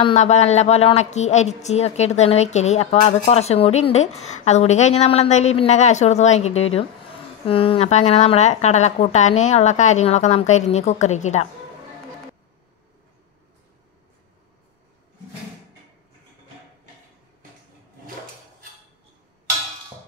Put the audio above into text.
നല്ല പോലെ ഉണക്കി അരിച്ച് ഒക്കെ എടുത്താണ് വെക്കൽ. അപ്പോൾ അത് കുറച്ചും കൂടി ഉണ്ട്. അതുകൂടി കഴിഞ്ഞ് നമ്മളെന്തായാലും പിന്നെ കാശ് കൊടുത്ത് വാങ്ങിക്കേണ്ടി വരും. അപ്പോൾ അങ്ങനെ നമ്മുടെ കടലക്കൂട്ടാൻ ഉള്ള കാര്യങ്ങളൊക്കെ നമുക്ക് അരിഞ്ഞ് കുക്കറിലേക്ക് ഇടാം.